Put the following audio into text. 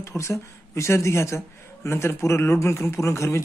थोडंसं विश्रांती घ्यायचं, नंतर पूर्ण लोडमेंट करून पूर्ण घर.